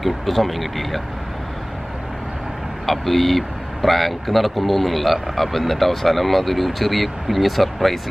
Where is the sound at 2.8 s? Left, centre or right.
Centre.